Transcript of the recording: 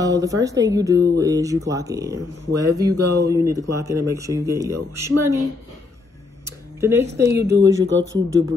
So the first thing you do is you clock in. Wherever you go, you need to clock in and make sure you get your shmoney. The next thing you do is you go to